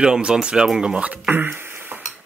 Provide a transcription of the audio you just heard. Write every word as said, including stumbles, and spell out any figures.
Wieder umsonst Werbung gemacht.